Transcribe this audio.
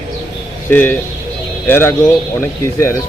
সে এর আগেও অনেক কেসে অ্যারেস্ট।